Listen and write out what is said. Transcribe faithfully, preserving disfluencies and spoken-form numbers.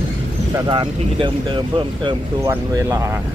สถานที่เดิมๆเพิ่มเติมคือวันเวลา